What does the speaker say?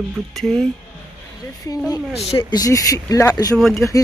Bouteille. J'ai fini chez Jiffy. Là, je me dirige.